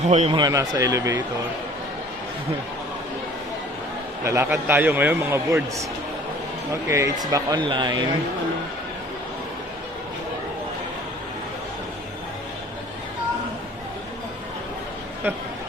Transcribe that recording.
Oh, yung mga nasa elevator. Lalakad tayo ngayon, mga boards. Okay, it's back online. Kaya yung ano,